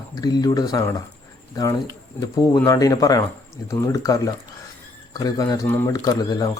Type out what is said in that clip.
ഗ്രില്ലൂടെ സാധനം കേട്ടോ. ഇതാണ് ഇത് പൂവുന്നാണ്ട് ഇതിനെ പറയണം. ഇതൊന്നും എടുക്കാറില്ല, കറി വെക്കാൻ നേരത്തൊന്നും നമ്മൾ എടുക്കാറില്ല. ഇതെല്ലാം.